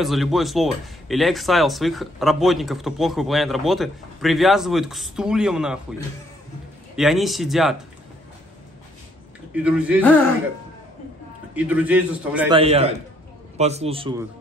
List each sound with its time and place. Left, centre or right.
0.0 s speech: centre
7.0 s speech: centre
9.5 s speech: centre
11.5 s speech: centre
12.5 s a man's voice: centre